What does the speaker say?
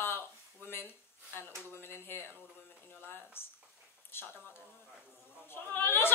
Women and all the women in here and all the women in your lives. Shout them out there.